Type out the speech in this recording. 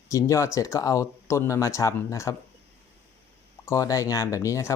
กินยอดเสร็จก็เอาต้นมันมาชำนะครับ ก็ได้งามแบบนี้นะครับ